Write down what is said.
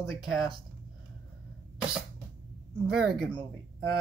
The cast. Just very good movie.